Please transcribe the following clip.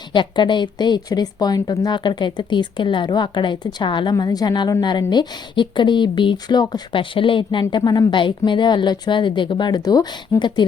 ఎక్కడైతే హెచ్డిస్ పాయింట్ ఉందో అక్కడికైతే తీసుకెళ్లారు. అక్కడైతే చాలా మంది జనాలు ఉన్నారండి. ఇక్కడ ఈ బీచ్లో ఒక స్పెషల్ ఏంటంటే మనం బైక్ మీదే వెళ్ళొచ్చు, అది దిగబడదు. ఇంకా.